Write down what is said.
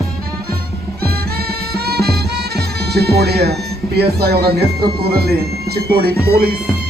ಚಿಕ್ಕೋಡಿಯ PSI ಅವರ ನೇತೃತ್ವದಲ್ಲಿ Chikkodi police.